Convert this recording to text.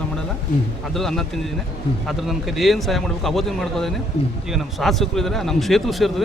ಮಾಡಲ್ಲ. ಅದ್ರಲ್ಲಿ ಅನ್ನ ತಿಂದಿದ್ದೀನಿ. ಅದ್ರ ನನ್ನ ಕೈಲಿ ಏನು ಸಹಾಯ ಮಾಡಬೇಕು ಅವತ್ತಿನ ಮಾಡ್ಕೋದೇನೆ. ಈಗ ನಮ್ಮ ಶಾಸಕರು ಇದ್ದಾರೆ, ನಮ್ಮ ಕ್ಷೇತ್ರ ಸೇರ್ತದೆ.